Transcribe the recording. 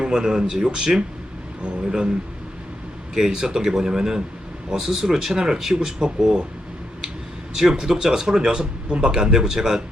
보면은 이제 욕심 이런 게 있었던 게 뭐냐면은 스스로 채널을 키우고 싶었고, 지금 구독자가 36분밖에 안 되고 제가.